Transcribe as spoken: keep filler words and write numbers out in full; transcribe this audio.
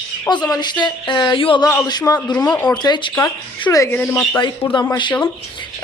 O zaman işte e, yuvalığa alışma durumu ortaya çıkar. Şuraya gelelim, hatta ilk buradan başlayalım.